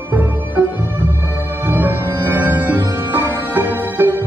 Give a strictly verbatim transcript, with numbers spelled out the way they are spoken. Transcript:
(no speech)